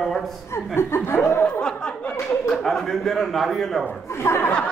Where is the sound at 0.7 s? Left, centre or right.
Left.